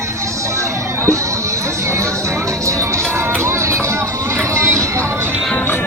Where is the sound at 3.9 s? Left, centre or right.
Right.